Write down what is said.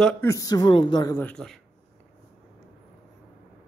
3-0 oldu arkadaşlar.